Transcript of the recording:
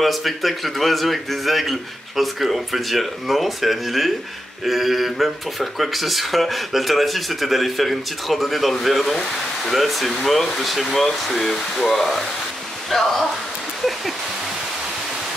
Un spectacle d'oiseaux avec des aigles, je pense qu'on peut dire non, c'est annulé. Et même pour faire quoi que ce soit, l'alternative c'était d'aller faire une petite randonnée dans le Verdon. Et là c'est mort de chez mort, c'est... Oh.